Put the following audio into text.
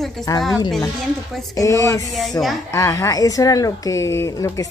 El que estaba pendiente, pues, que no había ya. Ajá, eso era lo que.